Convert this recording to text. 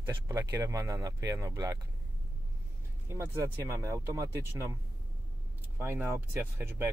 Też polakierowana na Piano Black. Klimatyzację mamy automatyczną. Fajna opcja w hatchbacku.